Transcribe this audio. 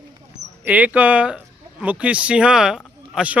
एक मुखी सिंह अशोक.